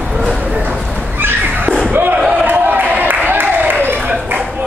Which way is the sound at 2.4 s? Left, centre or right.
Right.